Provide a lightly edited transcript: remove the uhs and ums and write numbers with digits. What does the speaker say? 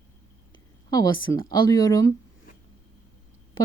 Havasını alıyorum.